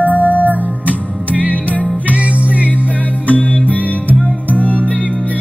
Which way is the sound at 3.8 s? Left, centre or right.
Right.